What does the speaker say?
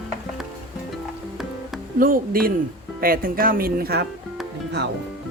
ลูกดิน 8-9 มิลครับดินเผา